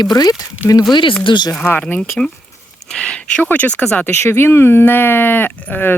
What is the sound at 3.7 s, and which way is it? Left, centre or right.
Speech, centre.